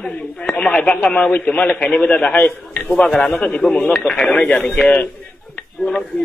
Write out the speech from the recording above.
Omo hai baksa ma bai twma le khainai bo dada hai bubagra no se bumung nosto khairwnai jat hinkhe.